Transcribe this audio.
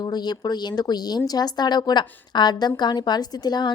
ఎప్పుడు ఎందుకు ఏం చేస్తాడో కూడా అర్థం కాని పరిస్థితిలా.